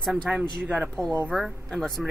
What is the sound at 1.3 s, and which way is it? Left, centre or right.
Speech, centre.